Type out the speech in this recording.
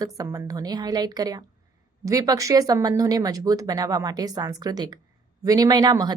સંબંધોને હાઇલાઇટ કર્યા. દ્વિપક્ષીય સંબંધોને મજબૂત બનાવવા માટે સાંસ્કૃતિક વિનિમયના મહત્વ.